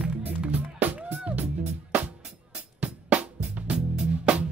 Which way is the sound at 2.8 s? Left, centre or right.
Right.